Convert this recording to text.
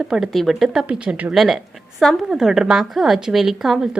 படுத்திவிட்டு தப்பிச் சென்றுள்ளனர். சம்பவம் தொடர்பாக அச்சுவேலி காவல்துறை.